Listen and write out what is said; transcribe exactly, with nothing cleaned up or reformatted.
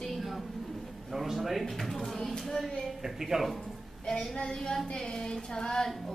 No. ¿No lo sabéis? Sí. Explícalo. Pero yo le digo antes, chaval.